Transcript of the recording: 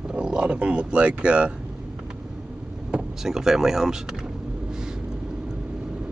A lot of them look like single-family homes.